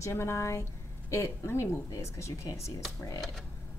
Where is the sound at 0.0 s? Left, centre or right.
Left.